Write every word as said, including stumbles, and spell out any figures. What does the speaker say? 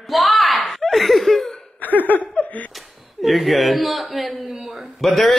Why? You're good. I'm not mad anymore. But there